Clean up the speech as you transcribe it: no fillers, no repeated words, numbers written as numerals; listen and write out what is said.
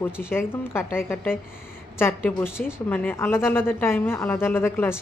25, একদম কাটায় কাটায় 4টে 25, মানে আলাদা আলাদা টাইমে আলাদা আলাদা ক্লাস।